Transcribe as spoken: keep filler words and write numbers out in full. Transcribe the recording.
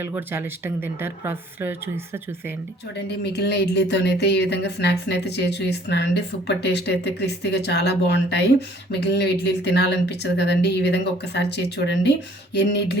కూడా చాలా ఇష్టంగా తింటారు. ప్రాసెస్లో చూపిస్తా, చూసేయండి. చూడండి, మిగిలిన ఇడ్లీతోనైతే ఈ విధంగా స్నాక్స్ని అయితే చేసి చూపిస్తున్నానండి. సూపర్ టేస్ట్ అయితే క్రిస్పీగా చాలా బాగుంటాయి. మిగిలిన ఇడ్లీలు తినాలనిపించదు కదండి. ఈ విధంగా ఒక్కసారి చేసి చూడండి. ఎన్ని ఇడ్లీ.